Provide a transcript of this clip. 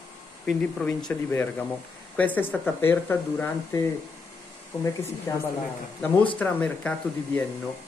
Quindi in provincia di Bergamo. Questa è stata aperta durante, com'è che si chiama, la mostra Mercato di Bienno.